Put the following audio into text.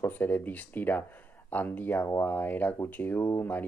Askoz ere distira handiagoa erakutsi du.